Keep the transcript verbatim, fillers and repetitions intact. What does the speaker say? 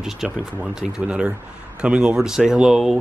Just jumping from one thing to another, coming over to say hello.